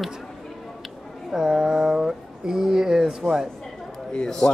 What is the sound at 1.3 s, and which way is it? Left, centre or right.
Speech, centre.